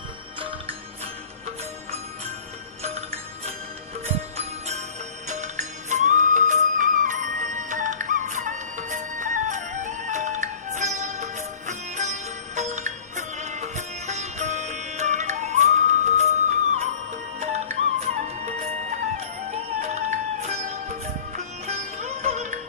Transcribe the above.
(no speech)